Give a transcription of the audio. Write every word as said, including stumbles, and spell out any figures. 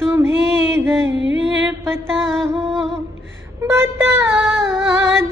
तुम्हें गर पता हो बता।